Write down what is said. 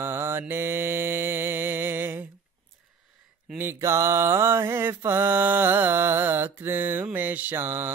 निगाह फ़क्र में शान।